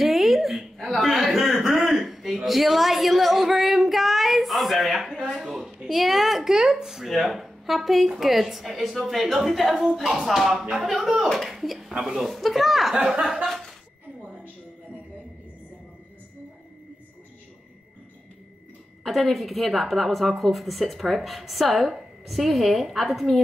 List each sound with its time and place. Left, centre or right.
0.0 s a sound: centre
5.5 s a sound: centre
6.4 s a sound: centre
8.2 s a woman's voice: centre
10.6 s speech: centre
11.2 s a woman's voice: centre
11.9 s a woman's voice: centre
12.2 s a woman's voice: centre
12.9 s speech: right
19.0 s a woman's voice: centre